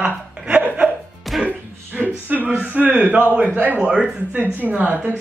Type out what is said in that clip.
是不是都要问你说，哎，我儿子最近啊，在。